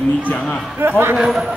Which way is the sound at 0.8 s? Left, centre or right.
Right.